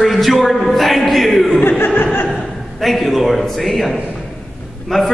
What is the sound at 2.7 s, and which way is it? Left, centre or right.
A man's voice, centre.